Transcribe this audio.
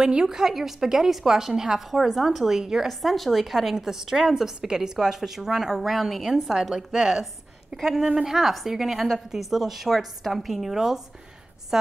When you cut your spaghetti squash in half horizontally, you're essentially cutting the strands of spaghetti squash, which run around the inside like this. You're cutting them in half, so you're going to end up with these little short, stumpy noodles.